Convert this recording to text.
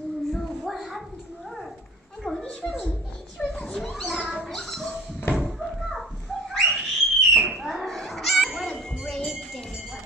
No, what happened to her? I'm going swimming, swimming, swimming. Wake up, wake up. What a great day.